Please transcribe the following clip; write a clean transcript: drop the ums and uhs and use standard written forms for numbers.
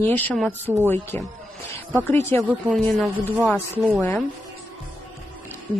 Дальнейшем отслойки. Покрытие выполнено в два слоя.